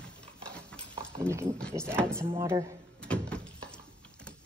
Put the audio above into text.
Then you can just add some water.